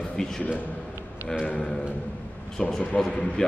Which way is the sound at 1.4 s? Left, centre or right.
Centre.